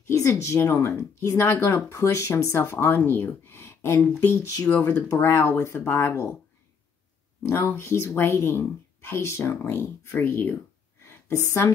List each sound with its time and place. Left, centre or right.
0.1 s speech: left
5.1 s speech: left
7.4 s a woman's voice: left